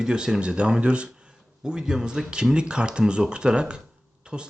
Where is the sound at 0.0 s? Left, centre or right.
Centre.